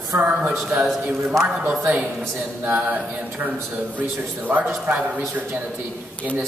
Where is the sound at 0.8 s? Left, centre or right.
Centre.